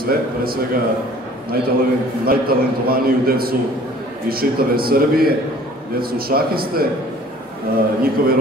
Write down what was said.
Sve, pre svega najtalentovaniju decu iz čitave Srbije, decu šahiste, njihove.